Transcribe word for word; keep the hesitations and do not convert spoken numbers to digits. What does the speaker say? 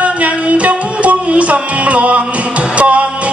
Ngăn chống quân xâm loạn toàn.